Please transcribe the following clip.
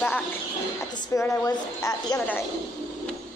Back at the spirit I was at the other day.